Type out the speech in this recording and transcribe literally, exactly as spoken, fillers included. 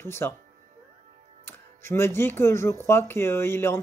Tout ça. Je me dis que je crois qu'il est en